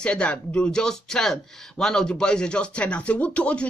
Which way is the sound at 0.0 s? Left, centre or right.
Centre.